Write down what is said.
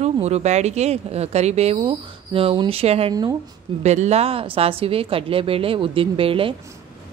3 ಬ್ಯಾಡಿಗೆ, ಕರಿಬೇವು, ಹುಣಸೆಹಣ್ಣು, ಬೆಲ್ಲ, ಸಾಸಿವೆ, ಕಡಲೆಬೇಳೆ, ಉದ್ದಿನಬೇಳೆ.